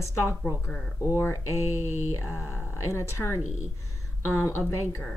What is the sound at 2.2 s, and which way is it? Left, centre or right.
A woman's voice, left.